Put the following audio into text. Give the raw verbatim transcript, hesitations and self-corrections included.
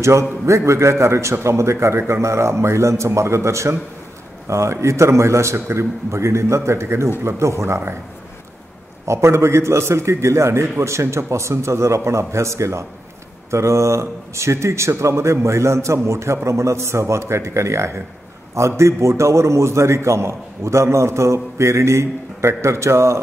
जग वेगवेगळ्या कार्यक्षेत्रामध्ये कार्य करणाऱ्या महिलांचं मार्गदर्शन इतर महिला शेतकरी भगिनींना त्या ठिकाणी उपलब्ध होणार आहे. आपण बघितलं असेल की गेल्या अनेक वर्षांच्या पासूनचा जर आपण अभ्यास केला तर शेती क्षेत्रामध्ये महिलांचा मोठ्या प्रमाणात सहभाग त्या ठिकाणी आहे. अगदी बोटावर मोजणारी कामं, उदाहरणार्थ पेरणी, ट्रॅक्टरच्या.